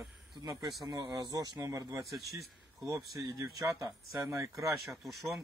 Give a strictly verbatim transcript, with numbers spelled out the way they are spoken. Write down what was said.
Тут написано е, ЗОШ номер двадцять шість, хлопці і дівчата, це найкраща тушонка.